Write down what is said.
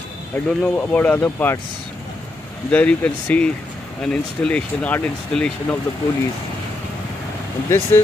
I don't know about other parts. There you can see an installation, art installation of the Kolis. And this is